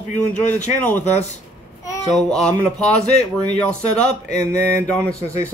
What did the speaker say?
You enjoy the channel with us. So I'm going to pause it. We're going to get all set up, and then Dominic's going to say something.